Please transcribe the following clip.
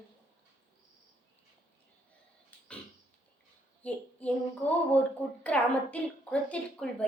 எங்கோ ஓர் குக்கிராமத்தில் குளத்திற்குள்.